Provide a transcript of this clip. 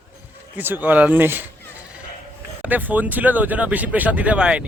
কিছু করার নেই। হাতে ফোন ছিল তো ওই জন্য বেশি প্রেশার দিতে পারেনি।